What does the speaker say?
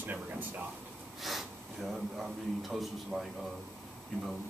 Never got stopped. Yeah, I mean, Coach was like, you know,